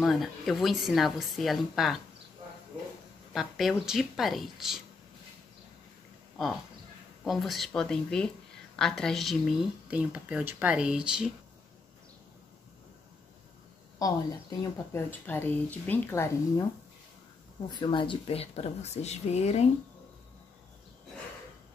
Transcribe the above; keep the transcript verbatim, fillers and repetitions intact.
Semana eu vou ensinar você a limpar papel de parede. Ó, como vocês podem ver, atrás de mim tem um papel de parede. Olha, tem um papel de parede bem clarinho. Vou filmar de perto para vocês verem.